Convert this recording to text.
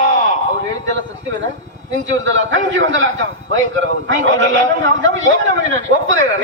ಅವ್ರು ಹೇಳಿದ್ದೆಲ್ಲ ಸತ್ಯವೇನಾ? ನಿನ್ ಜೀವನದಲ್ಲಿ ನನ್ನ ಜೀವನದಲ್ಲಿ ಆದ. ಭಯಂಕರ, ಹೌದು. ಹೌದಲ್ಲ? ಈಗ ನಮಗೆ ನಾನು. ಒಪ್ಪದೆ ನಾನು.